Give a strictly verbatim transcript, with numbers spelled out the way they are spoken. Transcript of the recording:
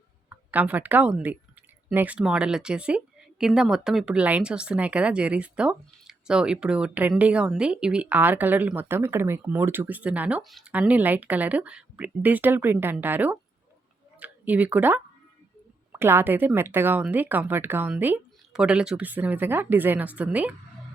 కంఫర్ట్గా ఉంది. Next model వచ్చేసి కింద మొత్తం ఇప్పుడు లైన్స్ వస్తున్నాయి కదా జెరీస్తో. సో ఇప్పుడు ట్రెండీగా ఉంది. ఇవి ఆరు కలర్లు మొత్తం ఇక్కడ మీకు మూడు చూపిస్తున్నాను. అన్ని light colour, digital print అంటారు. ఇవి కూడా క్లాత్ అయితే మెత్తగా ఉంది, కంఫర్ట్గా ఉంది. ఫోటోలో చూపిస్తున్న విధంగా డిజైన్ వస్తుంది.